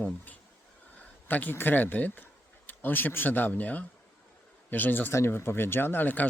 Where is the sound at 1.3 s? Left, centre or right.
Left.